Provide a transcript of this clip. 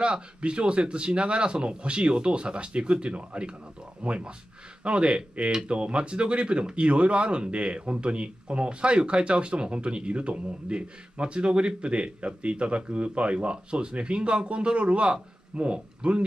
ら、微調節しながらその欲しい音を探していくっていうのはありかなとは思います。なので、マッチドグリップでもいろいろあるんで、本当に、この左右変えちゃう人も本当にいると思うんで、マッチドグリップでやっていただく場合は、そうですね、フィンガーコントロールはもう分離。